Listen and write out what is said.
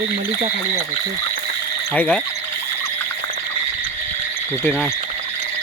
एक मलीच्या खाली जातो. आहे का कुठे? नाही.